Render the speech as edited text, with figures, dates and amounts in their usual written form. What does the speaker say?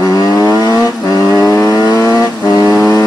(no speech)